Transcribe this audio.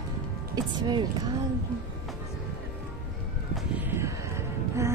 It's very calm.